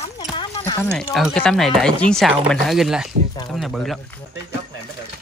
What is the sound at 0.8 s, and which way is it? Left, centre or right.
Speech, centre.